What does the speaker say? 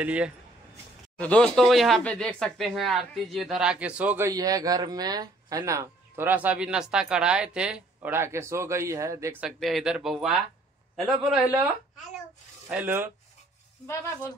चलिए तो दोस्तों यहाँ पे देख सकते हैं आरती जी इधर आके सो गई है घर में, है ना। थोड़ा सा भी नाश्ता कराए थे और आके सो गई है। देख सकते हैं इधर बउआ, हेलो बोलो, hello hello hello बाबा बोल।